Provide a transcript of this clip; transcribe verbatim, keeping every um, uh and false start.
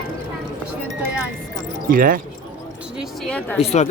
Świętojańska. Ile? trzydzieści jeden. I.